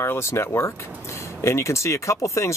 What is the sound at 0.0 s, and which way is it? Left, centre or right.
Speech, left.